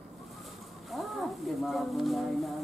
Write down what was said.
ああ、でも危ないな。